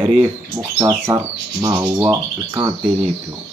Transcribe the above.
تعريف مختصر ما هو ال cante limpio.